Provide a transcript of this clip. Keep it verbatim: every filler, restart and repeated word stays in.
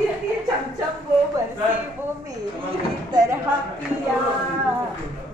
चमचम वो बरसे वो मेरी ही तरह पिया.